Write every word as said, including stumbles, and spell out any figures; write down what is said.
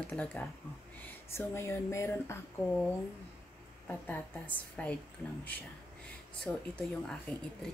Talaga ako. So ngayon, meron akong patatas, fried ko lang siya. So ito yung aking.